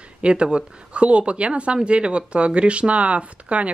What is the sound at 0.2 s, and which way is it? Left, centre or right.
Speech, right.